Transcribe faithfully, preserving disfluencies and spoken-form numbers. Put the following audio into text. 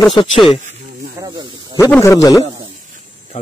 स्वच्छ आहे. हे पण खराब झालं.